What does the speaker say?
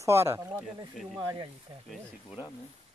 Fora. Vamos ele filmar aí, cara. Vem segurando, né?